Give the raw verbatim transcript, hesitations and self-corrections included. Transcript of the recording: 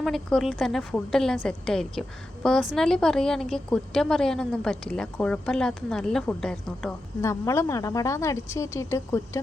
മണിക്കൂറിൽ തന്നെ ഫുഡെല്ലാം സെറ്റായിരിക്കും. പേഴ്സണലി പറയുകയാണെങ്കിൽ കുറ്റം പറയാനൊന്നും പറ്റില്ല, കുഴപ്പമില്ലാത്ത നല്ല ഫുഡായിരുന്നു കേട്ടോ. നമ്മൾ മടമടാന്ന് അടിച്ചു കയറ്റിയിട്ട് കുറ്റം.